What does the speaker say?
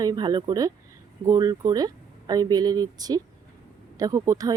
আমি ভালো করে গোল করে আমি বেলে নিচ্ছি। দেখো কোথাও।